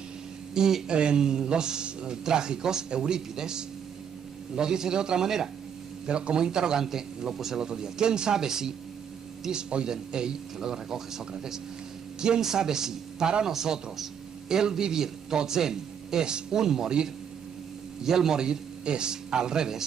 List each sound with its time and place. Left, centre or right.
0.6 s a man's voice: centre
0.8 s a man's voice: right
6.0 s a man's voice: right